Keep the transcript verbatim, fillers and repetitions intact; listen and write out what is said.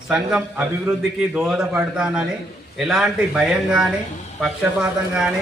సంఘం అభివృద్ధికి దోహదపడతానని, ఎలాంటి భయం కానీ పక్షపాతం కానీ.